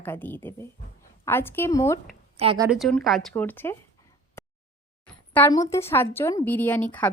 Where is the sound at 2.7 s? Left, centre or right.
Centre.